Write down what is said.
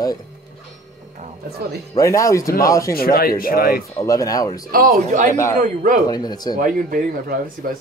That's funny. Right now he's demolishing the record of 11 hours. Oh, I didn't even know you wrote. 20 minutes in. Why are you invading my privacy by